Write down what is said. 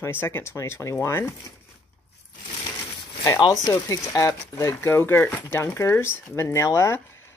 22nd, 2021. I also picked up the Go-Gurt Dunkers Vanilla.